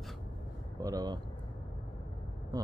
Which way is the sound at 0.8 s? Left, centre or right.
Centre.